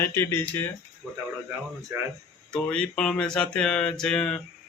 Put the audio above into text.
આઈટીડી છે. ગોટાવડા જવાનું છે આજ. તો એ પણ અમે સાથે જે.